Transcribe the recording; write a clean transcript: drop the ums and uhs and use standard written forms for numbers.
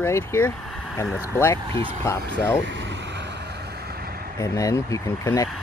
Right here, and this black piece pops out, and then you can connect